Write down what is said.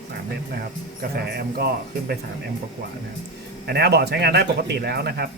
3 เม็ดนะครับ กระแสแอมป์ก็ขึ้นไป 3 แอมป์กว่าๆนะครับ อันนี้บอร์ดใช้งานได้ปกติแล้วนะครับ